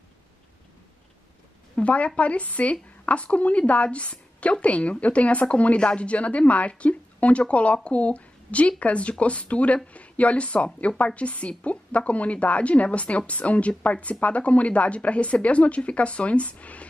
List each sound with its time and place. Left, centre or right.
1.8 s a woman's voice: left